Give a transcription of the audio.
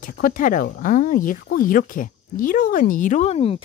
자, 코타라오. 아, 얘가 꼭 이렇게 이런.